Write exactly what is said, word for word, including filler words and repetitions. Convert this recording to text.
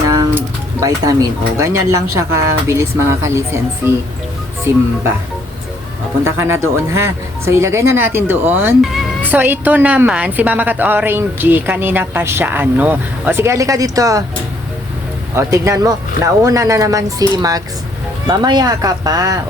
Ng vitamin. O, ganyan lang siya kabilis, mga kalisensi Simba. O, punta ka na doon ha. So, ilagay na natin doon. So, ito naman, si Mama Cat Orangey, kanina pa siya ano. O, sige, halika dito. O, tignan mo, nauna na naman si Max. Mamaya ka pa.